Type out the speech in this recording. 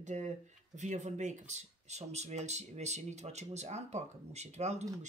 De vier van bekers. Soms wist je niet wat je moest aanpakken. Moest je het wel doen, moest